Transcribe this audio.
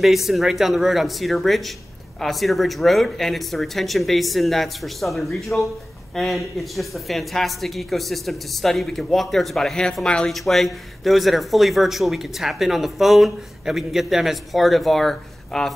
Basin right down the road on Cedarbridge Road, and it's the retention basin that's for Southern Regional. And it's just a fantastic ecosystem to study. We can walk there. It's about a half a mile each way. Those that are fully virtual, we can tap in on the phone, and we can get them as part of our